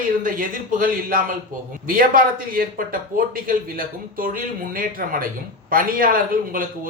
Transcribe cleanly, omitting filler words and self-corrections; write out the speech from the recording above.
இருந்த எதிர்ப்புகள் இல்லாமல் போகும். வியாபாரத்தில் ஏற்பட்ட போட்டிகள் விலகும். தொழில் முன்னேற்றம் அடையும். பணியாளர்கள் உங்களுக்கு